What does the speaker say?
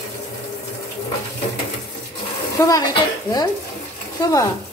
শোভা, আমি শোভা।